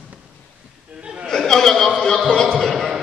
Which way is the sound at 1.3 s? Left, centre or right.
Centre.